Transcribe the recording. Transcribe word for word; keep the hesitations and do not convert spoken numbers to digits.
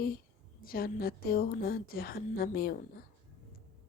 জান্নাতেও না, জাহান্নামেও না।